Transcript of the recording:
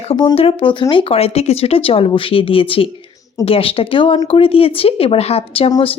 দেখো বন্ধুরা, প্রথমেই কড়াইতে কিছুটা জল বসিয়ে দিয়েছি, গ্যাসটাকেও অন করে দিয়েছি। এবার হাফ চামচ